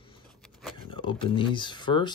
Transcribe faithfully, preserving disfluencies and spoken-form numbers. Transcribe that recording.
Kind of open these first.